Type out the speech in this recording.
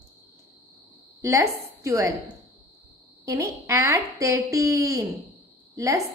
Less 12. ഇനി add 13 less.